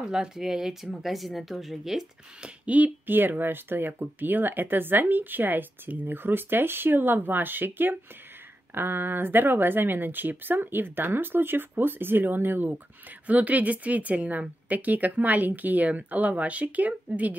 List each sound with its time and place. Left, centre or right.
0.0 s speech: centre
2.6 s speech: right